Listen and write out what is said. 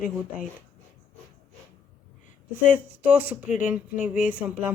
होत आहेत. तसेच तो सुप्रिटेंडेंटने वेळ संपला.